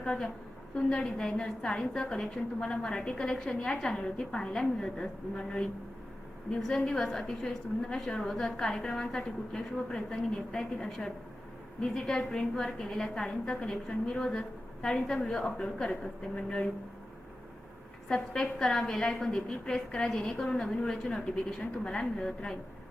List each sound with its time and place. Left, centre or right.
0.0 s a woman's voice: centre
18.1 s a woman's voice: centre